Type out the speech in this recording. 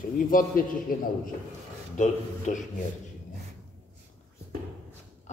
I wątpię, czy się nauczę do śmierci. Nie?